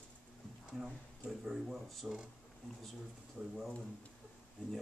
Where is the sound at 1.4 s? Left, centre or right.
Centre.